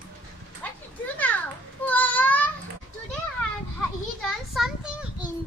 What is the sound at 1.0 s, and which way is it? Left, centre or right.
Children playing, centre.